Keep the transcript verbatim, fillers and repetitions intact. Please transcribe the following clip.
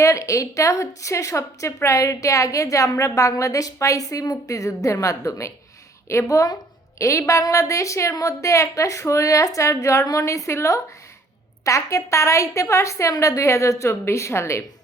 এইটা হচ্ছে সবচেয়ে প্রায়োরিটি আগে, যে আমরা বাংলাদেশ পাইছি মুক্তিযুদ্ধের মাধ্যমে এবং এই বাংলাদেশের মধ্যে একটা স্বৈরাচার জন্ম নিয়েছিল, তাকে তাড়াইতে পারছি আমরা দুই হাজার চব্বিশ সালে।